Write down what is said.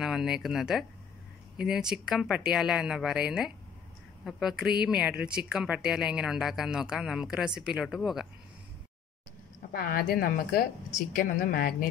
വന്നേക്കുന്നത്. ഇതിന് ചിക്കൻ പട്ടിയാല എന്നാണ് പറയുന്നത്. അപ്പോൾ ക്രീമി ആയിട്ടൊരു ചിക്കൻ പട്ടിയാല എങ്ങനെ ഉണ്ടാക്കാൻ നോക്കാം. നമുക്ക് റെസിപ്പിയിലോട്ട് പോകാം. അപ്പോൾ ആദ്യം നമുക്ക് ചിക്കൻ ഒന്ന് മാഗ്നേറ്റ്